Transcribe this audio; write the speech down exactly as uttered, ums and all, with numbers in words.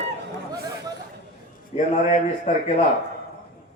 येणाऱ्या वीस तारखेला.